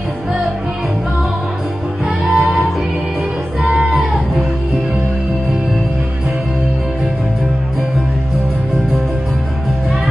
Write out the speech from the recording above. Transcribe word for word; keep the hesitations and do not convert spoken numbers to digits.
Looking for.